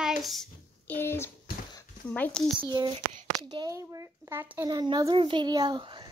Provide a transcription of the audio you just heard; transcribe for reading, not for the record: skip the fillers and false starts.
Guys, it is Mikey here. Today we're back in another video.